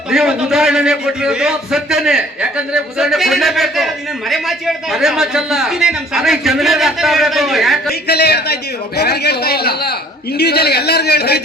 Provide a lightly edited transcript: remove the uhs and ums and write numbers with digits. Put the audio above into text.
ನೀವು ಉದಾಹರಣೆ ಕೊಟ್ಟಿರೋದು ಅದು ಸತ್ಯನೇ. ಯಾಕಂದ್ರೆ ಉದಾಹರಣೆ ಕೊಡ್ಲೇಬೇಕು. ಮರೆಮಾಚಿ ಹೇಳ್ತಾ ಇಲ್ಲ. ಮರೆಮಾಚಲ್ಲ. ಸುಸ್ತಿನೇ ನಮ್ ಸಂಘ ಅದೇ ಜನಗಳಿಗೆ ಅರ್ಥ ಆಗ್ಬೇಕು. ಯಾಕೆ ಬೈಕಲ್ಲೇ ಹೇಳ್ತಾ ಇದ್ದೀವಿ, ಒಬ್ಬೊಬ್ರಿಗೆ ಹೇಳ್ತಾ ಇಲ್ಲ, ಇಂಡಿವಿಜುವಲ್ ಎಲ್ಲರಿಗೂ ಹೇಳ್ತಾ ಇದ್ದೀವಿ.